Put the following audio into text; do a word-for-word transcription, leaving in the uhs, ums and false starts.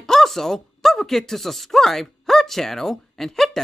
Also, don't forget to subscribe her channel and hit that.